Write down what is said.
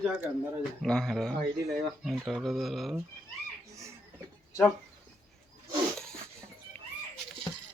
લા હેરા. આઈડી લાવ્યા. ચાલ.